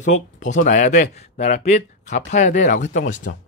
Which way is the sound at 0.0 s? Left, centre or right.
Left.